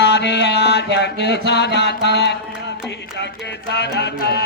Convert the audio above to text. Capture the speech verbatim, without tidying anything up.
तारिया जग सारा तारिया। जग सारा।